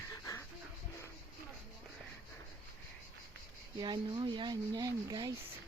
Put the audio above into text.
Yan oh, yan, guys.